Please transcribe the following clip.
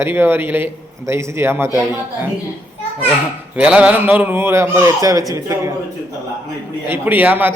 கறி வியாபாரிகளே தயவு செஞ்சு ஏமாத்தாதீங்க. விலை வேணும் இன்னொரு 150 எச்சா வச்சு விற்றுக்குங்க. வச்சு தரலாம். ஆனா இப்படி இப்படி ஏமாத்த.